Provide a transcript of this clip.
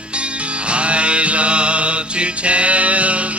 I love to tell.